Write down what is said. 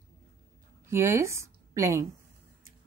Here is playing.